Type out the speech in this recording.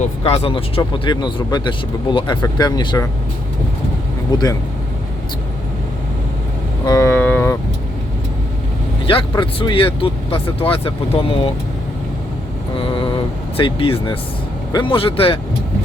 Вказано, що потрібно зробити, щоб було ефективніше в будинку. Як працює тут та ситуація по тому цей бізнес? Ви можете.